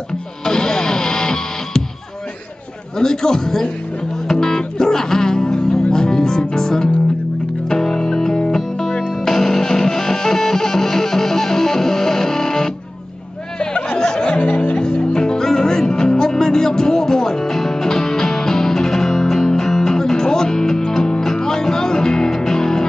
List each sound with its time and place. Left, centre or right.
0.5 s music: centre
3.0 s a man's voice: centre
4.3 s music: centre; by 14.8 s left
14.8 s music: centre